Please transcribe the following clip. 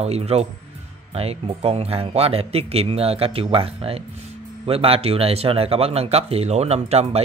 Im ru. Đấy, một con hàng quá đẹp, tiết kiệm cả triệu bạc. Đấy. Với 3 triệu này sau này các bác nâng cấp thì lỗ 500,